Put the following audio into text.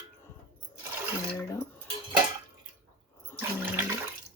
2, 3.